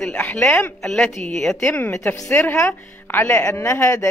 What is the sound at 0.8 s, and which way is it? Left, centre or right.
Speech, centre.